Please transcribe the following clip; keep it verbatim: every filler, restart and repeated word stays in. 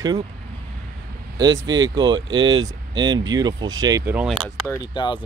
Coupe. This vehicle is in beautiful shape. It only has thirty thousand.